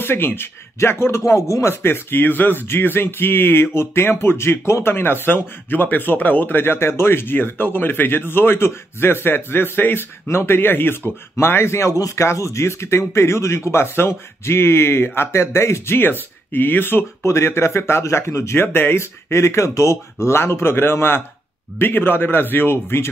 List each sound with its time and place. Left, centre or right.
0.0 s speech: left